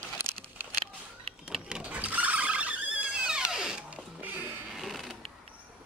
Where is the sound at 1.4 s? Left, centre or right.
Centre.